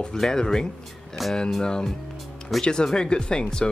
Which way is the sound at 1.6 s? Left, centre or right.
Centre.